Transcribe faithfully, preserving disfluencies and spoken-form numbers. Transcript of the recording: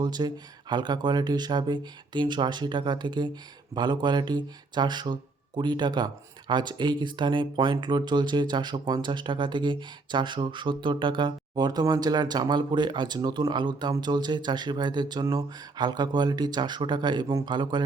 চলছে হালকা কোয়ালিটি হিসাবে তিনশো আশি টাকা থেকে ভালো কোয়ালিটি চারশো কুড়ি টাকা। আজ এই স্থানে পয়েন্ট লোড চলছে চারশো পঞ্চাশ টাকা থেকে চারশো সত্তর টাকা। বর্ধমান জেলার জামালপুরে আজ নতুন আলুর দাম চলছে চাষি ভাইদের জন্য হালকা কোয়ালিটি চারশো টাকা এবং ভালো কোয়ালিটি।